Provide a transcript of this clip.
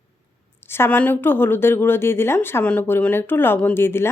সামান্য একটু হলুদের গুঁড়ো দিয়ে দিলাম, সামান্য পরিমাণে একটু লবণ দিয়ে দিলাম।